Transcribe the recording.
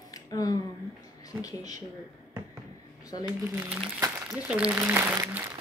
Some ketchup. So let's begin. Just a regular hamburger.